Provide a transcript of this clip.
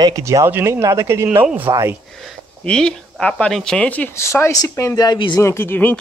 De áudio nem nada que ele não vai. E aparentemente só esse pendrivezinho aqui de 20.